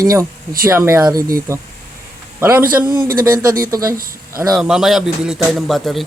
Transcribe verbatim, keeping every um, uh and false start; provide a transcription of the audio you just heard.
Inyo, siya may-ari dito. Marami siyang binibenta dito, guys. Ano, mamaya bibili tayo ng battery.